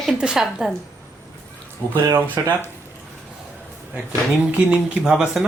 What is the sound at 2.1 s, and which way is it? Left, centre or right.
Speech, right.